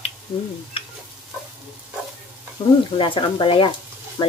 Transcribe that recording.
Lasang ampalaya.